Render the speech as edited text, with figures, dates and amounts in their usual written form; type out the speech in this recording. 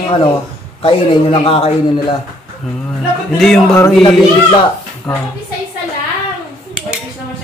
Ano, kainin, yun ang kakainin nila. Hindi yung parang Hindi nabibigla. Isa-isa lang.